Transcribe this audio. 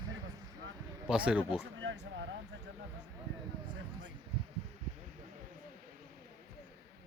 পাসের উপর।